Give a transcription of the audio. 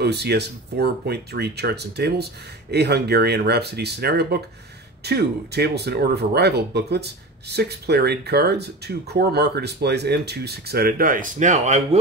OCS 4.3 charts and tables, a Hungarian Rhapsody scenario book, 2 tables in order of arrival booklets, 6 player aid cards, 2 core marker displays, and 2 six-sided dice. Now, I will